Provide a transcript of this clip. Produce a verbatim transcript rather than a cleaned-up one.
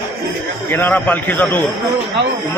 येणारा पालखीचा दोर.